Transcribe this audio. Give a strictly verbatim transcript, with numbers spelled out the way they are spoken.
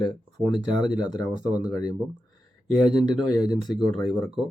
ഫോണിൽ ചാർജ് ഇല്ലാത്തൊരവസ്ഥ വന്നു കഴിയുമ്പം ഏജൻറ്റിനോ ഏജൻസിക്കോ ഡ്രൈവർക്കോ.